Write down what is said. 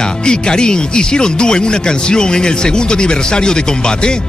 Y Karim hicieron dúo en una canción en el segundo aniversario de Combate?